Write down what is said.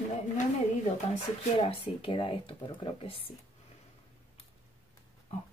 No he medido tan siquiera si queda esto, pero creo que sí.